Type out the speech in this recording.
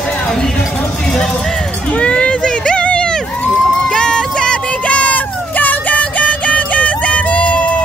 Where is he? There he is! Go, Sebby, go! Go, go, go, go, go, Sebby!